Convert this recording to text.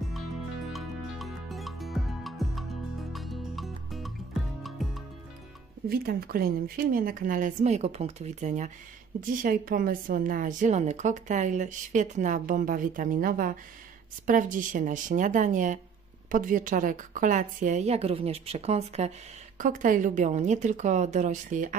Witam w kolejnym filmie na kanale Z mojego punktu widzenia. Dzisiaj pomysł na zielony koktajl, świetna bomba witaminowa, sprawdzi się na śniadanie, podwieczorek, kolację, jak również przekąskę. Koktajl lubią nie tylko dorośli,